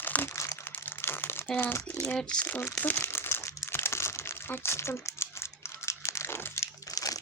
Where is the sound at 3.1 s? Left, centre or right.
Left.